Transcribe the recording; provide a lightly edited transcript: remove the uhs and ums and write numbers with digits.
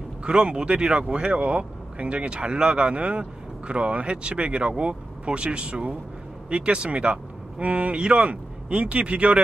그런 모델이라고 해요. 굉장히 잘 나가는 그런 해치백이라고 보실 수 있겠습니다. 이런 인기 비결에.